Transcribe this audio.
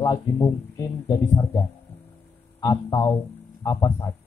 Lagi mungkin jadi sarjana atau apa saja.